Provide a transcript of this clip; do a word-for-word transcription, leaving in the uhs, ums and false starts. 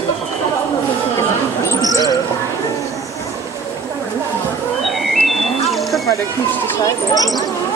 Guck mal, der quietscht die Scheibe.